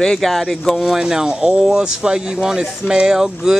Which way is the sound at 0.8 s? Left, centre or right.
Centre.